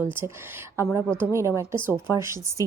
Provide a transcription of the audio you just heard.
চলছে। আমরা প্রথমে এরকম একটা সোফার।